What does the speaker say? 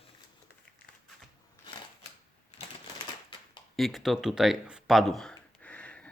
I kto tutaj wpadł?